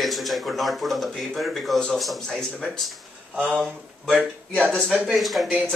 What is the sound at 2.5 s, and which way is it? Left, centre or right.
Speech, centre.